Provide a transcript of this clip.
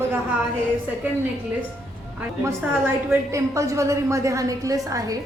बघा, हा आहे सेकंड नेकलेस आणि मस्त हा light weight temple ज्वेलरीमध्ये हा नेकलेस आहे.